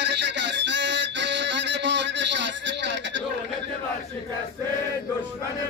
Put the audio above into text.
ورشکسته، دشمن بازنشسته. دولت ورشکسته، دشمن.